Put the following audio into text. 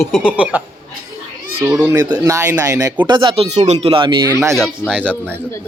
सोडून येत नाही, नाही, नाही. कुठं जातो सोडून तुला आम्ही? नाही जात, नाही जात, नाही जात.